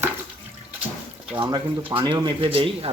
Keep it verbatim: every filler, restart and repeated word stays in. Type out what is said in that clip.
তো আমরা কিন্তু পানিও মেপে দেই। আর।